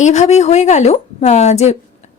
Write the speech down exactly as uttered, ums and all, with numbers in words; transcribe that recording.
এইভাবেই হয়ে গেল যে।